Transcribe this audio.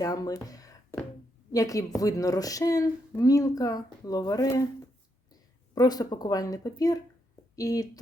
Як і видно, Рошен, Мілка, Ловаре, просто пакувальний папір і.